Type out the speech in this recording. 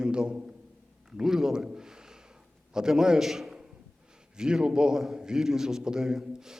Їм дав. Дуже добре. А ти маєш віру в Бога, вірність Господеві.